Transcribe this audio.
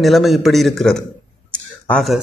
நிலைமை இப்படி இருக்கிறது. ஆக.